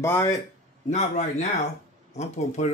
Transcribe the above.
Buy it. Not right now. I'm going to put it.